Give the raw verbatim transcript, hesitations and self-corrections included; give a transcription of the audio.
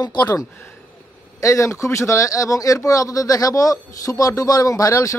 Cotton. এই দেখেন খুবই সুন্দর। এবং এরপর আপনাদের দেখাবো সুপার ডুপার এবং ভাইরাল।